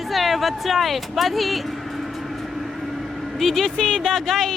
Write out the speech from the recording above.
Sir, but try. But he... Did you see the guy?